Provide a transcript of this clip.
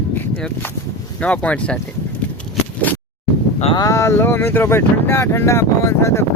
એક નવા પોઈન્ટ સાથે. હાલો મિત્રો ભાઈ, ઠંડા ઠંડા પવન સાથે.